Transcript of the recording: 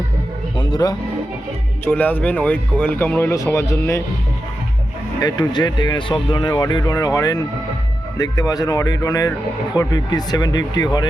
বন্ধুরা চলে আসবেন, ওই welcome রইল সবার জন্যে। A to Z এখানে সব ধরনের অডিওটনের হরেন দেখতে পাচ্ছেন। অডিওটনের 450, 750 হরেন।